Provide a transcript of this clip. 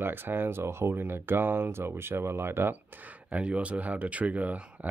Black's hands or holding the guns or whichever like that. And you also have the trigger.